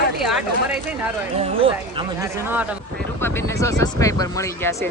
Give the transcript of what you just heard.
આટો મરાઈ જાય ને હારો. રૂપાબેન ને સો સબસ્ક્રાઇબર મળી ગયા છે.